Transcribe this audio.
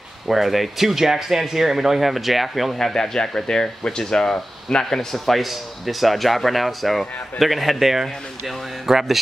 Where are they? Two jack stands here, and we don't even have a jack. We only have that jack right there, which is not going to suffice this job right now. So they're going to head there, grab the